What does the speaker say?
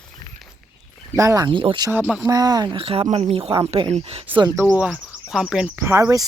ด้านหลังนี่โอ๊ตชอบมาก ๆ นะคะ มันมีความเป็นส่วนตัวความเป็น privacy.